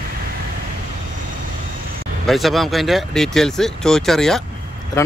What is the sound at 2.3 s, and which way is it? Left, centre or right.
Speech, centre.